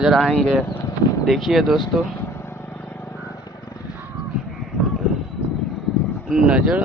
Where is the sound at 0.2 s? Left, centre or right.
Centre.